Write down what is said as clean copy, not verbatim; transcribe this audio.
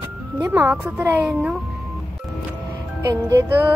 എന്റെ മാർക്സ് എത്രയായിരുന്നു? എന്റേത്.